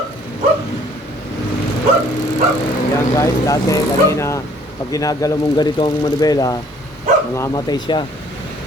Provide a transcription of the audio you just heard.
Yan guys, dati kanina, pag ginagalaw mong ganito ang manibela, namamatay siya.